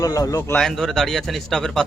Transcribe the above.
লোক লাইন ধরে দাঁড়িয়ে আছেন স্টাফের।